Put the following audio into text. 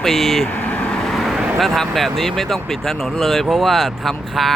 ปี ถ้าทำแบบนี้ไม่ต้องปิดถนนเลย เพราะว่าทำคา